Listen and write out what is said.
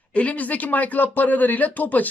Elimizdeki MyClub paralarıyla top.